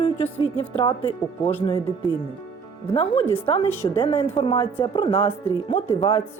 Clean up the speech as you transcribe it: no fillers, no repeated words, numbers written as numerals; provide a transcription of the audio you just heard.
Освітні втрати у кожної дитини. В нагоді стане щоденна інформація про настрій, мотивацію.